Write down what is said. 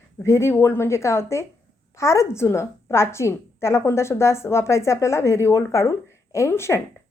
Very old म्हणजे काय होते? फारच जुनं, प्राचीन. त्याला कोणता शब्द वापरायचा आपल्याला? व्हेरी ओल्ड काढून एन्शंट.